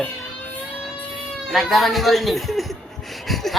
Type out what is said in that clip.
নাক দা পানি পড়েনি।